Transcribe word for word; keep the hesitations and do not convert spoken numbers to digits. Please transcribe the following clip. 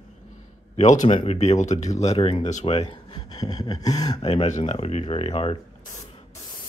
The ultimate would be able to do lettering this way. I imagine that would be very hard.